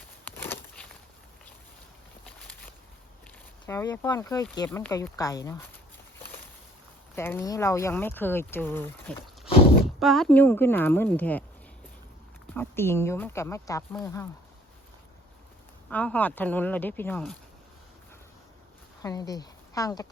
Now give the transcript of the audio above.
แถวยายพรเคยเก็บมันก็อยู่ไกลเนาะ แถวนี้เรายังไม่เคยเจอเห็ด ปาดยุงขึ้นหนามึนแท้ เฮาตีงอยู่มันก็มาจับมือเฮา เอาหอดถนนเลยเด้พี่น้อง อันนี้ดิทางจัก